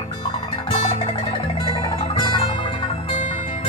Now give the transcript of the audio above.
(no speech)